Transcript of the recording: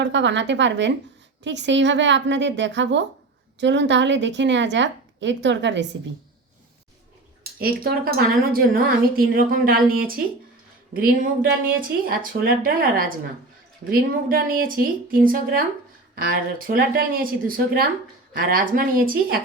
তড়কা বানাতে পারবেন, ঠিক সেইভাবে আপনাদের দেখাবো। চলুন তাহলে দেখে নেওয়া যাক এগ তড়কার রেসিপি। এগ তড়কা বানানোর জন্য আমি তিন রকম ডাল নিয়েছি। গ্রিন মুগ ডাল নিয়েছি, আর ছোলার ডাল আর রাজমা। গ্রিন মুগ ডাল নিয়েছি 300 গ্রাম, আর ছোলার ডাল নিয়েছি 200 গ্রাম, আর রাজমা নিয়েছি।